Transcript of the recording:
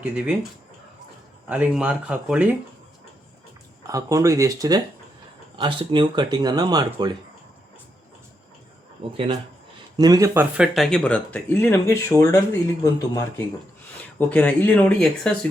ಹಾಕಿದ್ದೀವಿ. ಅಲ್ಲಿಗೆ ಮಾರ್ಕ್ ಹಾಕ್ಕೊಳ್ಳಿ. ಹಾಕ್ಕೊಂಡು ಇದು ಎಷ್ಟಿದೆ ಅಷ್ಟಕ್ಕೆ ನೀವು ಕಟ್ಟಿಂಗನ್ನು ಮಾಡ್ಕೊಳ್ಳಿ, ಓಕೆನಾ? ನಿಮಗೆ ಪರ್ಫೆಕ್ಟಾಗಿ ಬರುತ್ತೆ. ಇಲ್ಲಿ ನಮಗೆ ಶೋಲ್ಡರ್ ಇಲ್ಲಿಗೆ ಬಂತು ಮಾರ್ಕಿಂಗು, ಓಕೆನಾ? ಇಲ್ಲಿ ನೋಡಿ, ಎಕ್ಸಸ್.